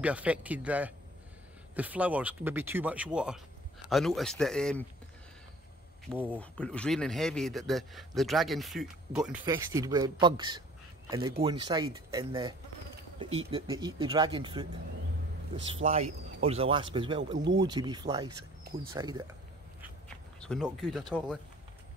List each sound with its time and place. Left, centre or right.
0.0 s speech: centre
6.0 s speech: centre
20.3 s speech: centre